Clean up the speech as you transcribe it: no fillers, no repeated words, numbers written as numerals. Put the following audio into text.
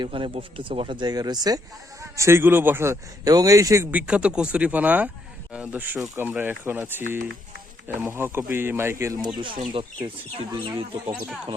ওখানে বসতেছে, বসার জায়গা রয়েছে, সেইগুলো বসা। এবং এই সেই বিখ্যাত কচুরিপানা। দর্শক, আমরা এখন আছি মহাকবি মাইকেল মধুসূদন দত্তের স্মৃতি বিজড়িত কপোতাক্ষ।